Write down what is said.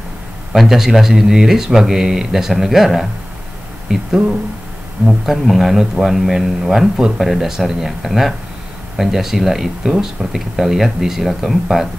Pancasila sendiri sebagai dasar negara itu bukan menganut one man one vote pada dasarnya, karena Pancasila itu seperti kita lihat di sila keempat.